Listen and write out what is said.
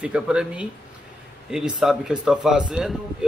Fica para mim, ele sabe o que eu estou fazendo.